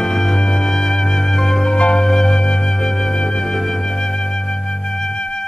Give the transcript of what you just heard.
(no speech)